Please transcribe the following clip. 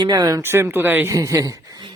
Nie miałem czym tutaj.